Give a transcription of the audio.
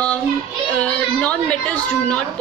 Non-metals do not